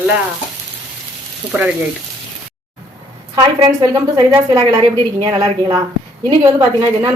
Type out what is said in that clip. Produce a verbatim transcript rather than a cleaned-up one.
நல்லா சூப்பராக ரெடி ஆகிட்டு. Hi friends, welcome to Saritha's vlog. எல்லாரும் எப்படி இருக்கீங்க? நல்லா இருக்கீங்களா? இன்னைக்கு வந்து பார்த்தீங்கன்னா இது என்னன்னு.